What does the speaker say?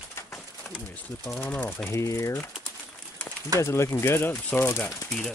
Let me slip on off of here. You guys are looking good. Oh, sorrel got beat up.